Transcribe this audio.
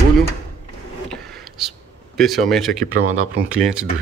Especialmente aqui para mandar para um cliente do